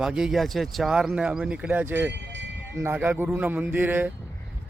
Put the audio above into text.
વાગી ગયા છે 4 ને અમે નીકળ્યા છે નાગાગુરુના મંદિરે.